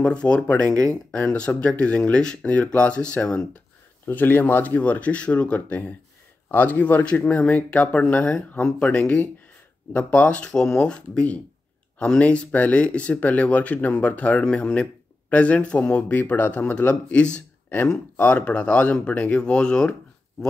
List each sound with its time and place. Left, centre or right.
0.0 s speech: centre
4.1 s speech: left